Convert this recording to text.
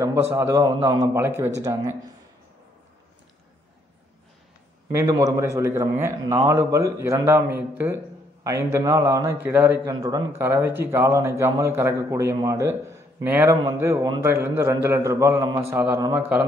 ரொம்ப சாதுவாக வந்து அவங்க பழக்கி வச்சுட்டாங்க. மீண்டும் ஒரு முறை சொல்லிக்கிறோமுங்க. 4 பல் இரண்டாம் ஈத்து 5 நாள் ஆன கிடாரி கன்றுடன் கறவைக்கு கால் அணைக்காமல் கறக்கக்கூடிய மாடு. நேரம் வந்து 1.5லேருந்து 2 லிட்டர் பால் நம்ம சாதாரணமாக கறந்து.